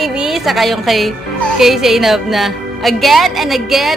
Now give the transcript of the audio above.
Baby, saka yung kay Zainab na again and again.